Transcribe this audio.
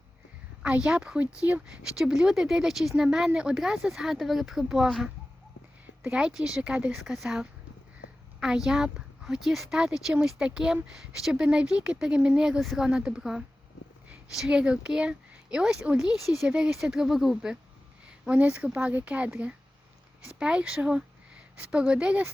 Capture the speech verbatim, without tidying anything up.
А я б хотів, щоб люди, дивлячись на мене, одразу згадували про Бога. Третій же кедр сказав: А я б хотів стати чимось таким, щоби навіки перемінило зло на добро. Йшли роки, і ось у лісі з'явилися дроворуби. Вони зрубали кедри. З першого спорудили.